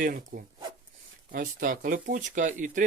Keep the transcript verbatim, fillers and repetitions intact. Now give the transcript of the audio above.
Ось так. Липучка і три.